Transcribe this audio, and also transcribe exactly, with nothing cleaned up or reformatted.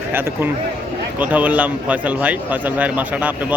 এতক্ষণ কথা বললাম ফয়সাল ভাই, ফয়সাল ভাইয়ের বাসাটা আপনি।